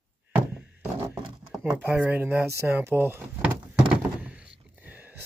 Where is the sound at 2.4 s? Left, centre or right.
Right.